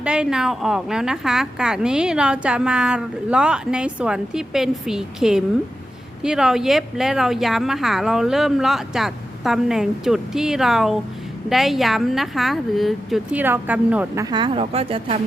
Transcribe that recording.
ได้เนาออกแล้วนะคะกากนี้เราจะมาเลาะในส่วนที่เป็นฝีเข็ม ที่เราเย็บและเราย้ำค่ะเราเริ่มเลาะจากตำแหน่งจุดที่เราได้ย้ำนะคะ หรือจุดที่เรากำหนดนะคะ เราก็จะทำ